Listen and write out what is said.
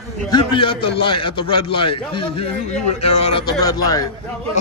He'd be at the light, at the red light. He would air out at the red light.